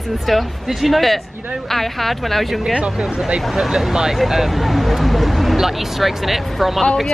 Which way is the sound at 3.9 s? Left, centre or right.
Centre.